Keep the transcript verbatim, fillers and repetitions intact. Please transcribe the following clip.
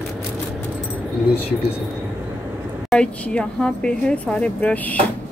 Loose sheet है सब। Guys यहाँ पे है सारे ब्रश।